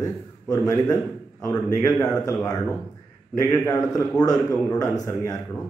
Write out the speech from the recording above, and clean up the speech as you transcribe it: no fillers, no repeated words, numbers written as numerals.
ஒரு மனிதன் அவனோட நிகழ்காலத்தில் வாழணும், நிகழ்காலத்தில் கூட இருக்கவங்களோட அனுசரணையாக இருக்கணும்.